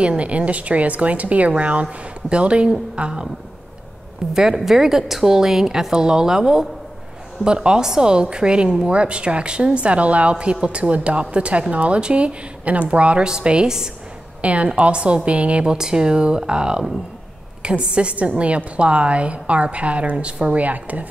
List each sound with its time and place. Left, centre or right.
0.0 s a woman's voice: right
4.3 s a woman's voice: centre; by 13.2 s right
13.2 s a woman's voice: right
14.4 s a woman's voice: right
15.7 s a woman's voice: centre
20.5 s a woman's voice: right